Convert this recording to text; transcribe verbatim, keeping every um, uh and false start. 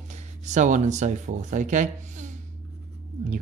So on and so forth, okay? You